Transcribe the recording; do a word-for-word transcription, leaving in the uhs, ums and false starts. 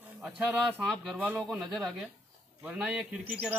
अच्छा रहा सांप घर वालों को नजर आ गया, वरना ये खिड़की के।